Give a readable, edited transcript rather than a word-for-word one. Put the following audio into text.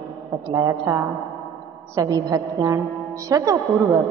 बतलाया था। सभी भक्तगण श्रद्धा पूर्वक।